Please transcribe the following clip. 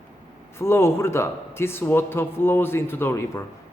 Flow, 흐르다. This water flows into the river.